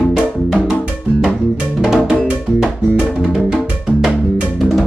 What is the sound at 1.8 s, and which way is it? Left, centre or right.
Music, centre.